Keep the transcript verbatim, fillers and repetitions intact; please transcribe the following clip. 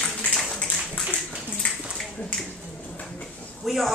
We are.